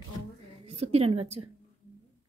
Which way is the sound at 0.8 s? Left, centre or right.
Right.